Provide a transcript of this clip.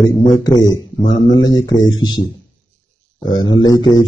Mooy créer, maanaam nan la ñuy créer fichier, nan lay créer.